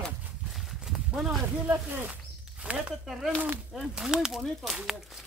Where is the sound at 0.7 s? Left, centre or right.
Centre.